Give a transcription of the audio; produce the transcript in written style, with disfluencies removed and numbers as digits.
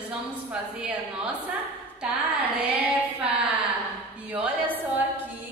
Vamos fazer a nossa tarefa. E olha só aqui.